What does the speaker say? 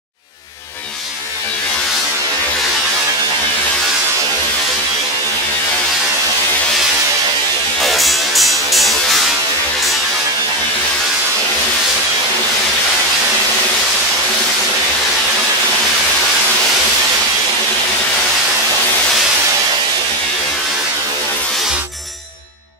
(no speech)